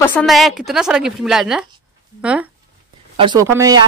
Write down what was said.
पसंद आया, कितना सारा गिफ्ट मिला आज ना। हाँ, और सोफा में।